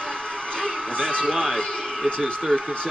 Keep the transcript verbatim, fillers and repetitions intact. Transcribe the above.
And that's why it's his third consecutive.